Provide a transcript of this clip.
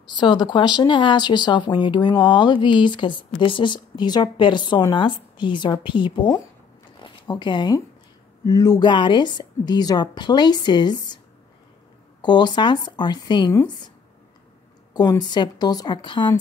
So the question to ask yourself when you're doing all of these, because these are personas, these are people, okay? Lugares, these are places. Cosas are things. Conceptos are concepts.